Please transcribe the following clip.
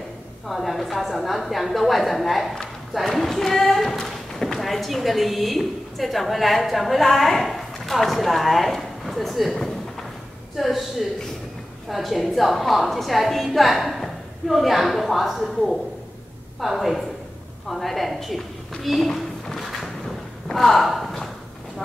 好，两个插手，然后两个外转来，转一圈，来敬个礼，再转回来，转回来，抱起来，这是前奏哈。接下来第一段，用两个华式步换位置，好，来两句，一、二。